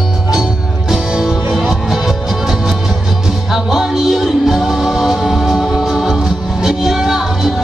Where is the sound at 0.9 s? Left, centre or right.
Centre.